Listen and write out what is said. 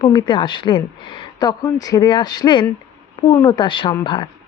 ভূমিতে আসলেন, তখন ছেড়ে আসলেন পূর্ণতার সম্ভার।